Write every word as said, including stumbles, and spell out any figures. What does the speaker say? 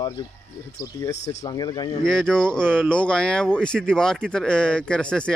जो छोटी है, इससे छलांगें लगाई। ये जो लोग आए हैं, वो इसी दीवार की तर, के रास्ते से।